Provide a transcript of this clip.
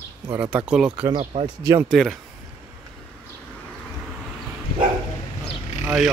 Agora tá colocando a parte dianteira. Aí,